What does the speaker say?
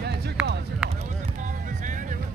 Yeah, it's your call. It's your call.